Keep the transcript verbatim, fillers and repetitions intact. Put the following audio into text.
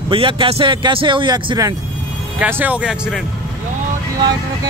भैया कैसे कैसे हुई एक्सीडेंट, कैसे हो गया एक्सीडेंट? डिवाइडर के।